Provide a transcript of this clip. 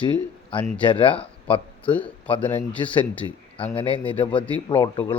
5, 5.5, 10, 15 cent അങ്ങനെ നിരവധി പ്ലോട്ടുകൾ.